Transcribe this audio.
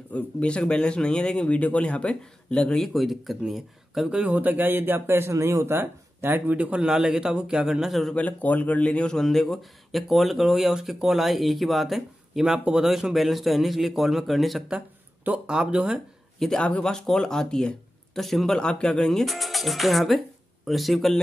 बेशक बैलेंस नहीं है लेकिन वीडियो कॉल यहाँ पे लग रही है, कोई दिक्कत नहीं है। कभी कभी होता क्या है, यदि आपका ऐसा नहीं होता है, direct video call ना लगे, तो आपको क्या करना है, सबसे पहले कॉल कर लेनी है उस बंदे को, या कॉल करो या उसके कॉल आए, एक ही बात है। ये मैं आपको बताऊँ, इसमें बैलेंस तो है नहीं इसलिए कॉल मैं कर नहीं सकता। तो आप जो है यदि आपके पास कॉल आती है तो सिंपल आप क्या करेंगे, उसको यहाँ पे रिसीव कर लेंगे।